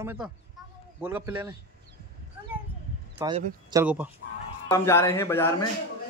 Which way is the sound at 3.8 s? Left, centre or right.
Centre.